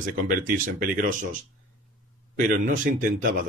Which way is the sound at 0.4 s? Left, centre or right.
Right.